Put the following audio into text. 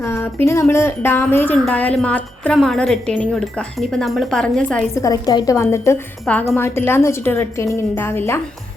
പിന്നെ നമ്മൾ ഡാമേജ് ഉണ്ടായാൽ മാത്രമാണ് റിട്ടേണിങ് കൊടുക്കുക. ഇനിയിപ്പോൾ നമ്മൾ പറഞ്ഞ സൈസ് കറക്റ്റായിട്ട് വന്നിട്ട് പാകമായിട്ടില്ല എന്ന് വെച്ചിട്ട് റിട്ടേണിങ് ഉണ്ടാവില്ല.